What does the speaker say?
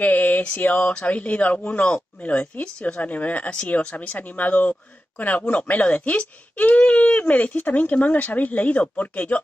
Que si os habéis leído alguno, me lo decís. Si os habéis animado con alguno, me lo decís. Y me decís también qué mangas habéis leído, porque yo